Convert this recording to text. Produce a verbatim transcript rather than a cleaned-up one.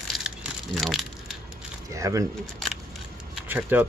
You know, if you haven't checked out